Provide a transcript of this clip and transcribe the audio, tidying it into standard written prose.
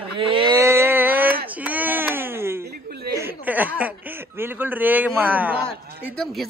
बिल्कुल रेग मार। एकदम।